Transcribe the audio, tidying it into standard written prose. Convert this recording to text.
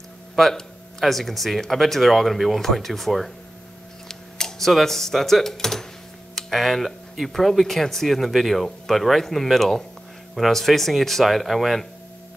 But as you can see, I bet you they're all going to be 1.24. So that's it. And you probably can't see it in the video, but right in the middle, when I was facing each side, I went